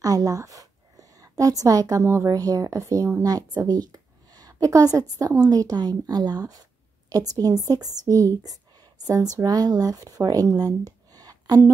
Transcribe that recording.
I laugh. That's why I come over here a few nights a week, because it's the only time I laugh. It's been 6 weeks since Ryle left for England, and